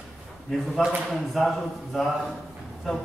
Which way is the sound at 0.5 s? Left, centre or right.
Centre.